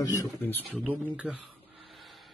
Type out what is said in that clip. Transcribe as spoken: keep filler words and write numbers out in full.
Все, в принципе, удобненько.